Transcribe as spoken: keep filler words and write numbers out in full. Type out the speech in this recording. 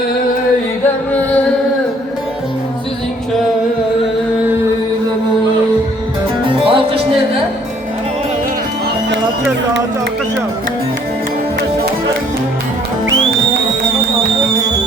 Köyde mi? Sizin köyde mi? Alkış nerede? Alkış, alkış, alkış yap.